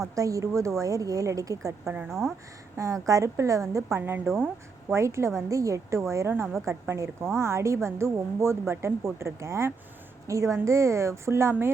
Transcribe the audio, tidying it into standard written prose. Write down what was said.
மொத்தம் 20 ஒயர் 7 அடிக்கு கட் பண்ணணும். கருப்பில் வந்து 12ம் ஒயிட்டில் வந்து 8 ஒயரும் நம்ம கட் பண்ணியிருக்கோம். அடி வந்து 9 பட்டன் போட்டிருக்கேன். இது வந்து ஃபுல்லாமே.